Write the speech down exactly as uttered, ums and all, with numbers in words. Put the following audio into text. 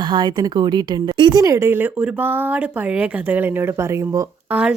സഹായത്തിന് കൂടിയിട്ടുണ്ട്. ഇതിനിടയിൽ ഒരുപാട് പഴയ കഥകൾ എന്നോട് പറയുമ്പോൾ ആളുടെ.